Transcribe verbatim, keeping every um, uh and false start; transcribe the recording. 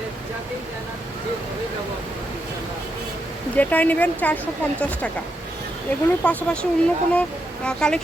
যেটাই নেবেন চারশো পঞ্চাশ টাকা। এগুলোর পাশাপাশি অন্য কোনো কালেকশন।